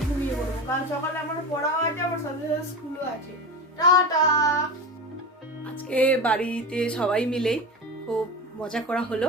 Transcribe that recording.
ঘুমিয়ে পড়বো, কারণ সকালে আমার পড়াও আছে, আমার সাথে সাথে স্কুলও আছে। টাটা। আজকে বাড়িতে সবাই মিলেই খুব মজা করা হলো।